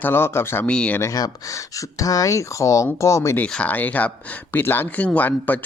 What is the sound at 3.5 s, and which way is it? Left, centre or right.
Speech, centre.